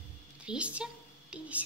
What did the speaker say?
250.